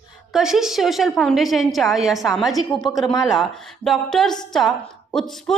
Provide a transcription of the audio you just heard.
कशिश social फाउंडेशनच्या या सामाजिक उपक्रमाला डॉक्टर्सचा उत्स्फूर्त.